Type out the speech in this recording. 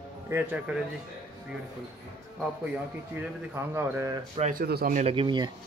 ये चेक करें जी, ब्यूटीफुल। आपको यहाँ की चीज़ें भी दिखाऊंगा और प्राइसें तो सामने लगी हुई हैं।